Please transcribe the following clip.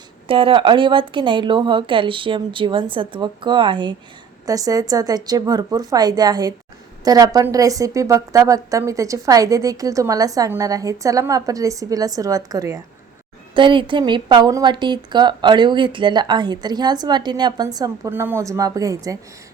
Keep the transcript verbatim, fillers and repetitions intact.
तर अळीवात की नाही लोह, कॅल्शियम, जीवनसत्व क आहे, तसेच त्याचे भरपूर फायदे आहेत. तर आपण रेसिपी बघता बघता मी त्याचे फायदे देखील तुम्हाला सांगणार आहे. चला मग आपण रेसिपीला सुरुवात करूया. तर इथे मी पाऊण वाटी इतकं अळीव घेतलेलं आहे. तर ह्याच वाटीने आपण संपूर्ण मोजमाप घ्यायचं आहे.